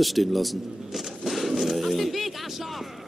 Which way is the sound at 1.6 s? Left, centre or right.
Centre.